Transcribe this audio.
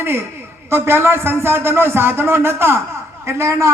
તો પહેલા સંસાધનો સાધનો નતા, એટલે એના.